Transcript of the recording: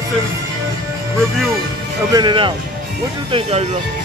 Review of In-N-Out. What do you think, Angel?